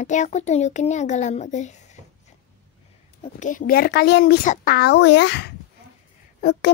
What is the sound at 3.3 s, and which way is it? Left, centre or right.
A child's voice, left.